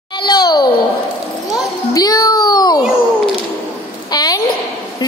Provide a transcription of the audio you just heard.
Yellow, blue and